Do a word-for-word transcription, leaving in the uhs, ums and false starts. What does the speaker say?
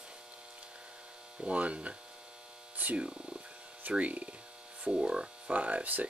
One, two, three, four, five, six,